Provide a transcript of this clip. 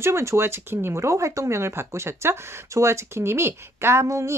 요즘은 조아치킨님으로 활동명을 바꾸셨죠? 조아치킨님이 까뭉이.